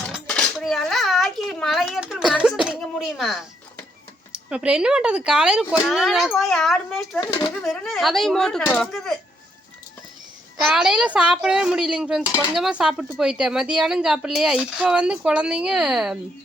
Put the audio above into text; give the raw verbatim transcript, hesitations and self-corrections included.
இப்படியெல்லாம் ஆக்கி மழை ஈரத்தில் மனுஷன் திங்க முடியுமா? அப்புறம் என்ன பண்றது? காலையில கொஞ்சம் நானே போய் ஆடு மேய்ச்சிட்டு வந்து வெறு வெறுன்னு அதையும் போட்டுக்கோ. நடுங்குது. காலையில சாப்பிடவே முடியலைங்க ஃப்ரெண்ட்ஸ். கொஞ்சமாக சாப்பிட்டு போயிட்டேன். மதியானம் சாப்பிடலையா. இப்போ வந்து குழந்தைங்க.